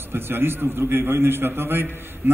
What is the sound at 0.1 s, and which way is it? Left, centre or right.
A man's voice, right.